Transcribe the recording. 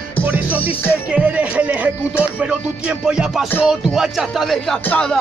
Por eso dices que eres el ejecutor, pero tu tiempo ya pasó, tu hacha está desgastada.